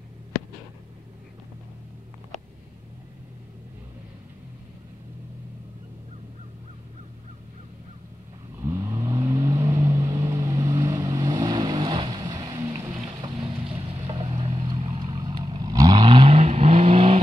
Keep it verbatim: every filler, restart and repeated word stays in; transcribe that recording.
(no speech)